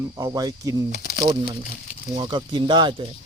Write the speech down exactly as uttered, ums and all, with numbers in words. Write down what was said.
เอาไว้กินต้นมันครับ หัวก็กินได้แต่